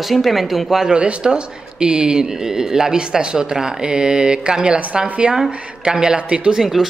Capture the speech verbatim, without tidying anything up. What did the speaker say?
Simplemente un cuadro de estos y la vista es otra. Eh, cambia la estancia, cambia la actitud incluso.